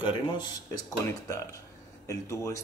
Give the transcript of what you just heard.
Que haremos es conectar el tubo.